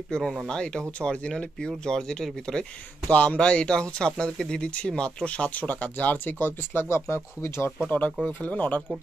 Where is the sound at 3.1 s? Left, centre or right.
Left.